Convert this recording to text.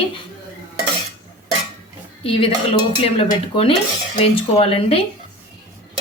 ఈ విధంగా లో ఫ్లేమ్లో పెట్టుకొని వేయించుకోవాలండి.